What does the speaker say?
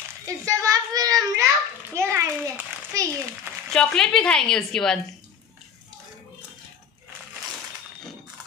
इसके बाद फिर हम लोग ये खाएंगे, फिर ये चॉकलेट भी खाएंगे उसके बाद।